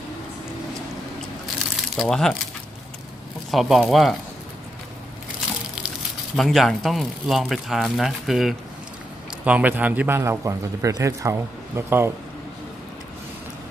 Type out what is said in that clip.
แต่ว่า ขอบอกว่า บางอย่างต้องลองไปทานนะ คือ ลองไปทานที่บ้านเราก่อนก่อนจะไปประเทศเขา แล้วก็